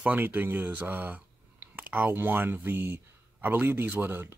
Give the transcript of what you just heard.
Funny thing is, I won the, I believe these were the